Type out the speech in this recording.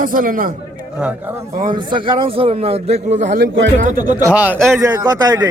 চলে না। কারণ চলে না, দেখলো যে হালিম কয় না। হ্যাঁ, এই যে কথা এটাই।